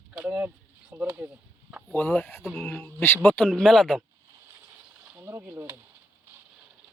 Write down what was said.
কাটাঙে 15 KG. বললা এত বেশি বর্তমান মেলা দাম। 15 কিলো।